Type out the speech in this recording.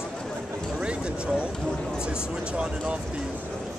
Array control to switch on and off the